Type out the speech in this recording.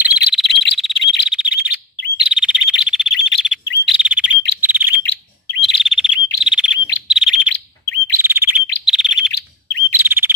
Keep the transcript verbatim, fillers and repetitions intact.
(no speech)